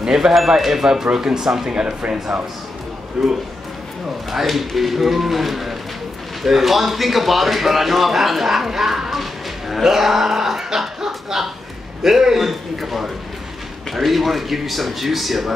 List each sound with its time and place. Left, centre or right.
0.0 s speech: right
0.6 s speech: centre
1.1 s speech: right
3.2 s speech: centre